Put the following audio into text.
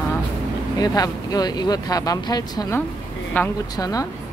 이거 다 18,000원? 19,000원?